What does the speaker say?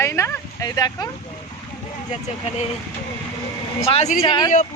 তাই না? এই দেখো যাচ্ছে ওখানে। বাস।